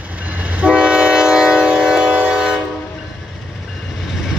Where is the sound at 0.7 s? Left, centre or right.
Centre.